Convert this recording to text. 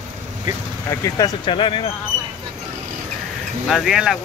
Aquí está su chalán, mira. Más bien la.